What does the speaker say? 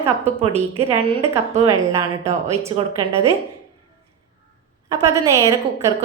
Cup പൊടിക്ക് 2 cup വെള്ളമാണ് കേട്ടോ ഒഴിച്ച് കൊടുക്കേണ്ടത്. അപ്പോൾ അത് നേരെ കുക്കർക്ക്.